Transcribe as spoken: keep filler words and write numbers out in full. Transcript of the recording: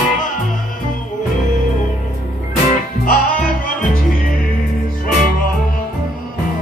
Oh, I dry the tears from her eyes.